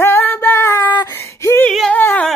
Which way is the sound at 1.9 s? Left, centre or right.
Left.